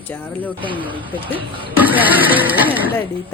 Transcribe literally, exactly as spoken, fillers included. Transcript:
ജാറിലോട്ടങ്ങ് ഇട്ടിട്ട് രണ്ടേ രണ്ടടി.